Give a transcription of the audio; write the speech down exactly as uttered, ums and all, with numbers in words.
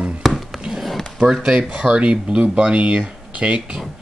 Birthday party blue bunny cake.